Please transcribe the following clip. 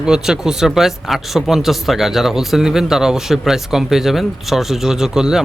হচ্ছে খুচরা প্রাইস 850 টাকা। যারা হোলসেল নেবেন তারা অবশ্যই প্রাইস কম পেয়ে যাবেন সরাসরি যোগাযোগ করলে।